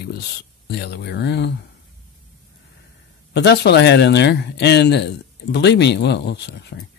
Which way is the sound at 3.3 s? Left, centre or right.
Left.